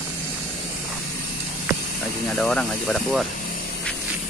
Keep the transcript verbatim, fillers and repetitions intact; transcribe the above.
Lagi nggak ada orang, lagi pada keluar.